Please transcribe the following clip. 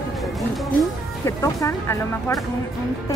Y que tocan a lo mejor un